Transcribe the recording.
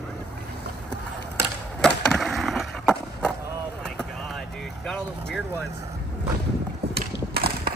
Oh my god, dude. You got all those weird ones.